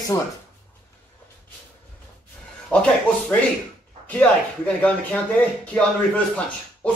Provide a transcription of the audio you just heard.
Excellent. Okay, us ready? Kiai, we're going to go in the count there. Kiai on the reverse punch.